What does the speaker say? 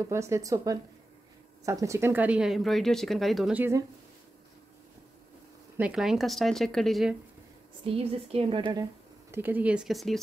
ऊपर slits open, साथ में चिकनकारी है, एम्ब्रॉयडरी और चिकनकारी दोनों चीज़ें। नेकलाइन का स्टाइल चेक कर लीजिए। स्लीव्स इसके एम्ब्रॉयडर्ड हैं, ठीक है जी। ये इसके स्लीव्स।